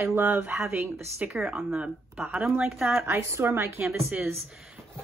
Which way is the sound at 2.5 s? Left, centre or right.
Centre.